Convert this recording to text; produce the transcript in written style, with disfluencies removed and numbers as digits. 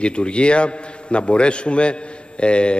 Λειτουργία, να μπορέσουμε.